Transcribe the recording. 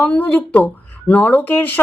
গন্ধযুক্ত নরকের।